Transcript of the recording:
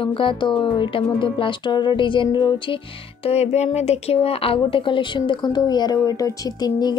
ଟଙ୍କା। ତ ଏଇଟା ମଧ୍ୟ ପ୍ଲାଷ୍ଟରର ଡିଜାଇନ୍ ରହୁଛି। ତ ଏବେ ଆମେ ଦେଖିବା ଆଉ ଗୋଟେ କଲେକ୍ସନ୍। ଦେଖନ୍ତୁ, ୟାର ୱେଟ୍ ଅଛି 3।